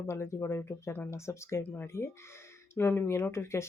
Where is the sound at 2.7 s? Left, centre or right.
Left.